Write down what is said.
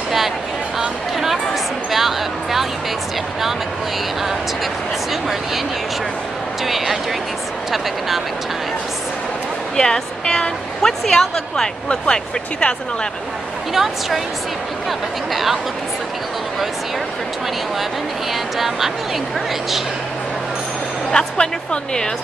That can offer some value based economically to the consumer, the end user, during these tough economic times. Yes, and what's the outlook look like for 2011? You know, I'm starting to see it pick up. I think the outlook is looking a little rosier for 2011, and I'm really encouraged. That's wonderful news.